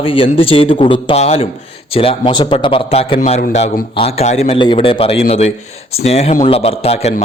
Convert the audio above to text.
എന്ത് ചെയ്തു കൊടുത്താലും ചില മോശപ്പെട്ട ഭർത്താക്കന്മാരുണ്ടാകും. ആ കാര്യമല്ല ഇവിടെ പറയുന്നത്. സ്നേഹമുള്ള ഭർത്താക്കന്മാർ.